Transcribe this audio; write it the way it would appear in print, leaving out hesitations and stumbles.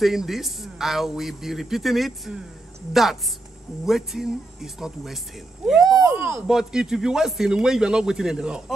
Saying this, I will be repeating it, that waiting is not wasting. But it will be wasting when you are not waiting in the Lord.